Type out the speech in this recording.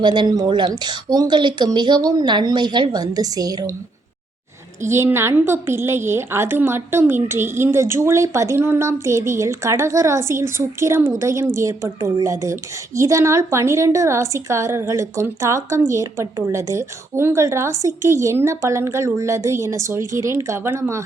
மூலம் உங்களுக்கு மிகவும் நன்மைகள் வந்து சேரும். என் அன்பு பிள்ளையே, அது மட்டுமின்றி இந்த ஜூலை 11ஆம் தேதியில் கடக ராசியில் சுக்கிரன் உதயம் ஏற்பட்டுள்ளது. இதனால் 12 ராசிக்காரர்களுக்கும் தாக்கம் ஏற்பட்டுள்ளது. உங்கள் ராசிக்கு என்ன பலன்கள் உள்ளது என சொல்கிறேன், கவனமாக.